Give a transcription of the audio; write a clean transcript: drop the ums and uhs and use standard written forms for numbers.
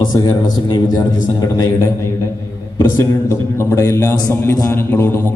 കേരള സുന്നി വിദ്യാർത്ഥി സംഘടനയുടെ പ്രസിഡന്റും നമ്മുടെ എല്ലാ സംവിധാനങ്ങളോടും.